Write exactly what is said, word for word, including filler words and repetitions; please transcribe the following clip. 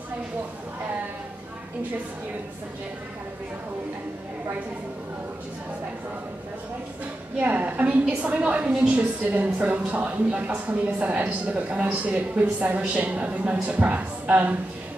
What uh, interested you in the subject of Calabrian cult and writers in the war, which is sort of speculative in the first place? Yeah, I mean, it's something that I've been interested in for a long time. Like, as Carmina said, I edited a book and I edited it with Sarah Shin of Ignota Press. Um,